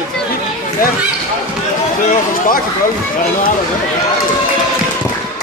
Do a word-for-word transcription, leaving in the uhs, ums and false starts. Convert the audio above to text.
Ja. Det er jo for spark til bolden.